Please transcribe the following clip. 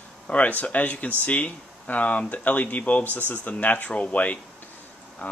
Alright, so as you can see, the LED bulbs, this is the natural white.